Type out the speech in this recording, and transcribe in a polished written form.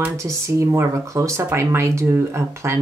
Want to see more of a close-up, I might do a plan.